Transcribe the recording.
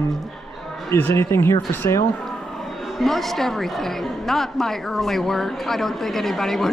Is anything here for sale? Most everything. Not my early work. I don't think anybody would.